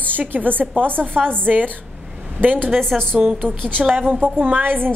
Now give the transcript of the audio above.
Que você possa fazer dentro desse assunto que te leva um pouco mais em